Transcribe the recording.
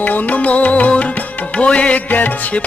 মন মোর হয়ে গেছে।